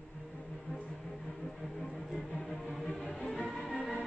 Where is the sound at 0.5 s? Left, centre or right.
Centre.